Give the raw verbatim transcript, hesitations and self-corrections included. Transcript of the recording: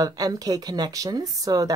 M K Connections. So that